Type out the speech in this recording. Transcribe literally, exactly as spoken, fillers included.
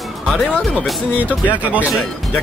あれはでも別に特に関係ない。